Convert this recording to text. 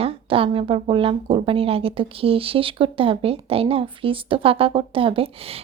তো আমি আবার বললাম কোরবানির আগে তো খেয়ে শেষ করতে হবে, তাই না? ফ্রিজ তো ফাঁকা করতে হবে।